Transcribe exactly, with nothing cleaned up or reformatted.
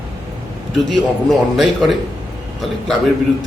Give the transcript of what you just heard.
যদি কোনো অন্যায় করে, তাহলে ক্লাবের বিরুদ্ধে।